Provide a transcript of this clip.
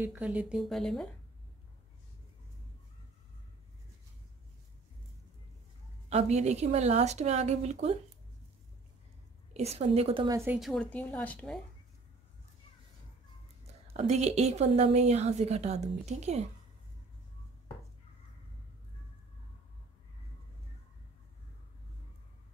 कर लेती हूँ पहले मैं। अब ये देखिए मैं लास्ट में आगे बिल्कुल इस फंदे को तो मैं ऐसे ही छोड़ती हूँ लास्ट में। अब देखिए एक फंदा मैं यहाँ से घटा दूंगी, ठीक है।